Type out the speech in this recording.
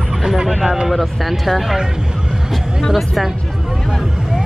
And then they have a little Santa. Little Santa.